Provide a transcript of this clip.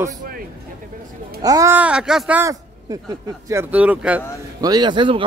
Ah, acá estás. Sí, Arturo, no digas eso porque